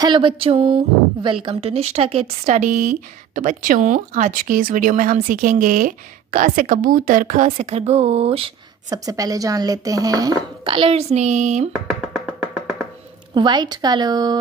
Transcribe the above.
Hello बच्चों, welcome to Nishtha kids study. तो बच्चों, आज के इस वीडियो में हम सीखेंगे क से कबूतर, ख से खरगोश। सबसे पहले जान लेते हैं colours name. White colour.